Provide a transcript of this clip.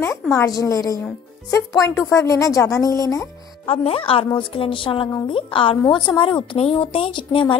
मैं मार्जिन ले रही हूँ, सिर्फ 0.25 लेना, ज़्यादा नहीं लेना है। अब मैं आर्महोल्स के लिए निशान लगाऊंगी। आर्महोल्स हमारे उतने ही होते हैं जितने हमारे